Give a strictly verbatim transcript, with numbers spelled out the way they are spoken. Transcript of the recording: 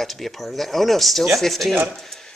To be a part of that. Oh no, still fifteen. Yeah, they got it.